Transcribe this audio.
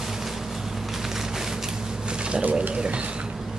Put that away later.